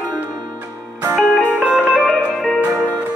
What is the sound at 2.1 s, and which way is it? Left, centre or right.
Music, centre.